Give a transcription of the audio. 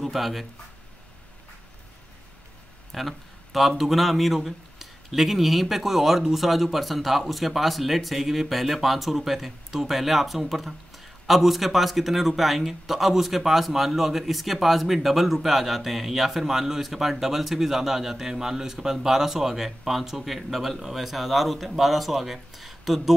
रुपये आ गए, है ना, तो आप दुगना अमीर हो गए। लेकिन यहीं पे कोई और दूसरा जो पर्सन था उसके पास लेट से कि पहले 500 रुपये थे, तो वो पहले आपसे ऊपर था। अब उसके पास कितने रुपए आएंगे, तो अब उसके पास मान लो अगर इसके पास भी डबल रुपए आ जाते हैं, या फिर मान लो इसके पास डबल से भी ज़्यादा आ जाते हैं, मान लो इसके पास 1200 आ गए, 500 के डबल वैसे 1000 होते हैं, 1200 आ गए, तो दो।